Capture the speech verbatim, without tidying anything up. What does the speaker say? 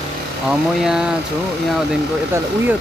म यहाँ छु, यहाँदेखिको यता उयो।